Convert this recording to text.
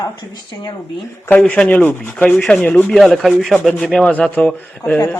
Oczywiście nie lubi. Kajusia nie lubi. Kajusia nie lubi, ale Kajusia będzie miała za to Kotleta.